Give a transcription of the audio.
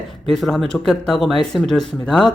매수를 하면 좋겠다고 말씀을 드렸습니다.